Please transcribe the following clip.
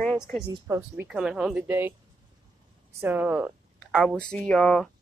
Because he's supposed to be coming home today. So I will see y'all.